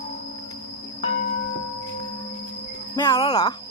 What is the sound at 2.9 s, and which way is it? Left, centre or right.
Speech, centre.